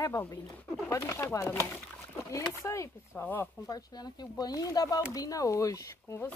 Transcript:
É, Balbina? Pode enxaguar, mais. Isso aí, pessoal, ó, compartilhando aqui o banho da Balbina hoje com vocês.